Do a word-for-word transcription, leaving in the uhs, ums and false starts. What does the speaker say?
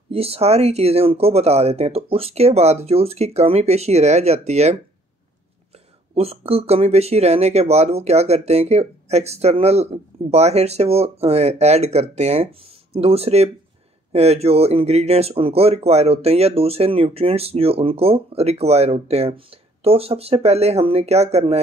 ये सारी चीज़ें उनको बता देते हैं। तो उसके बाद जो उसकी कमी पेशी रह जाती है, उसको कमी पेशी रहने के बाद वो क्या करते हैं कि एक्सटर्नल बाहर से वो ऐड करते हैं दूसरे जो इंग्रेडिएंट्स उनको रिक्वायर होते हैं या दूसरे न्यूट्रिएंट्स जो उनको रिक्वायर होते हैं। तो सबसे पहले हमने क्या करना है।